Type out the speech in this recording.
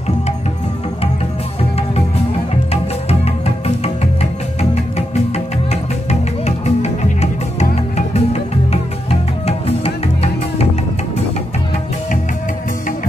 (no speech)